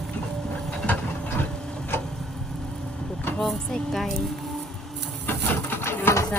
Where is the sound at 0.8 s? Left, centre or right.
Left.